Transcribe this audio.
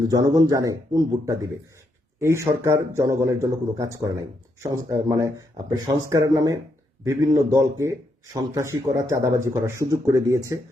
জনগণ জানে কোন ভোটটা দিবে। এই সরকার জনগণের জন্য কোনো কাজ করে নাই। মানে আপনার সংস্কারের নামে বিভিন্ন দলকে সন্ত্রাসী করা, চাঁদাবাজি করার সুযোগ করে দিয়েছে।